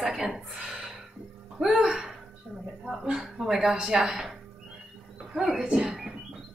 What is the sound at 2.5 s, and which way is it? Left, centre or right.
Speech, right.